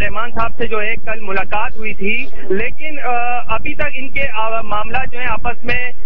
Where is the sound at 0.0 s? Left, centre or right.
Centre.